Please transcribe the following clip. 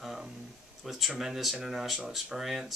with tremendous international experience.